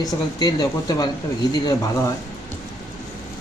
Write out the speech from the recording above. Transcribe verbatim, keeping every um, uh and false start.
সকল তেল দিয়ে করতে পারেন, তবে ঘি দিলে ভালো হয়।